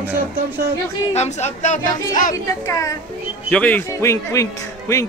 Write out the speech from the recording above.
Thumbs up, thumbs up. Thumbs up daw, thumbs up. Kindat ka. Yuki, wink, wink, wink.